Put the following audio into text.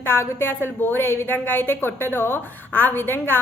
తాగితే అసలు బోర్ ఏ విధంగా అయితే కొట్టదో ఆ విధంగా.